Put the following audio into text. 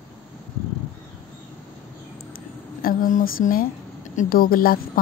अब हम उसमें 2 गिलास।